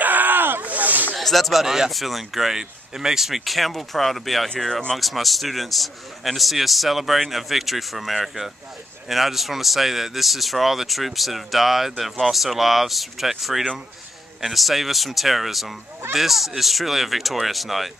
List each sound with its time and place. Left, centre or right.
0.0 s snake: right
1.1 s a man's voice: centre